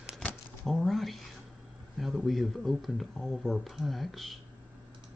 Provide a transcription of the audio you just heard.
Alrighty, now that we have opened all of our packs,